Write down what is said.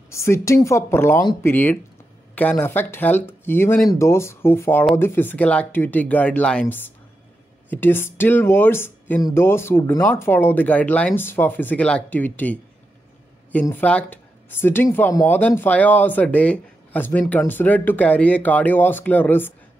Sitting for prolonged period can affect health even in those who follow the physical activity guidelines. It is still worse in those who do not follow the guidelines for physical activity. In fact, sitting for more than 5 hours a day has been considered to carry a cardiovascular risk